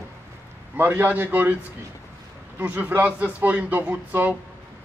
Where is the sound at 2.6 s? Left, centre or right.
Right.